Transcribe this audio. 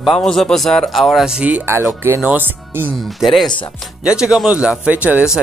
Vamos a pasar ahora sí a lo que nos interesa. Ya checamos la fecha de salida.